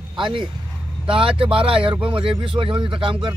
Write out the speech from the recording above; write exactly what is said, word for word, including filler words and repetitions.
आणि दहा ते बारा हजार रुपयामध्ये वीस वर्षापासून इथं काम करत.